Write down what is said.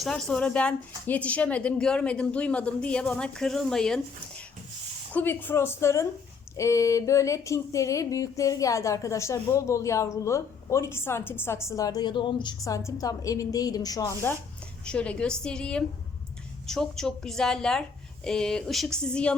Sonra ben yetişemedim, görmedim, duymadım diye bana kırılmayın. Kubik Frost'ların böyle pinkleri, büyükleri geldi arkadaşlar. Bol bol yavrulu. 12 santim saksılarda ya da 10,5 santim, tam emin değilim şu anda. Şöyle göstereyim. Çok çok güzeller. Işık sizi.